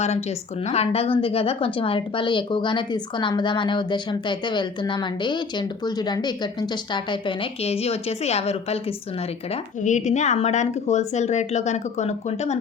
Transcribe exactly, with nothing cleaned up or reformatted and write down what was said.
చేసుకున్నాం. పండగ ఉంది కదా, కొంచెం అరటిపళ్ళు ఎక్కువగానే తీసుకొని అమ్ముదాం అనే ఉద్దేశంతో అయితే వెళ్తున్నామండి. చెండు పూలు చూడండి, ఇక్కడి నుంచే స్టార్ట్ అయిపోయినాయి. కేజీ వచ్చేసి యాభై రూపాయలకి ఇస్తున్నారు ఇక్కడ. వీటిని అమ్మడానికి హోల్సేల్ రేట్లో కనుక కొనుక్కుంటే మనకి.